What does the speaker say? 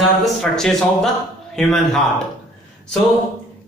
Are the structures of the human heart. So